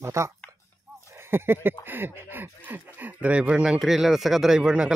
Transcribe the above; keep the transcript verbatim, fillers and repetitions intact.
Bata. Driver ng trailer at saka driver ng